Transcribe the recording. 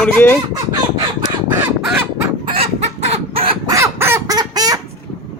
মুরগি।